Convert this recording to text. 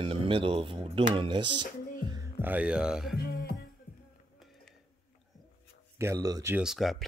In the middle of doing this, I got a little Jill Scott.